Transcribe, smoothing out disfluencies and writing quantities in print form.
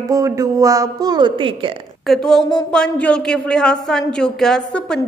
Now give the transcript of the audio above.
2023. Ketua Umum PAN Zulkifli Hasan juga sependapat.